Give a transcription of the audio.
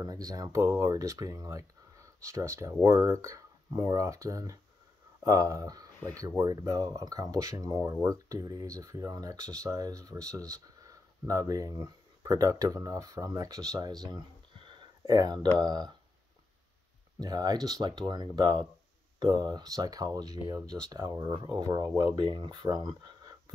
An example, or just being like stressed at work more often. Like you're worried about accomplishing more work duties if you don't exercise versus not being productive enough from exercising. And yeah, I just liked learning about the psychology of just our overall well-being from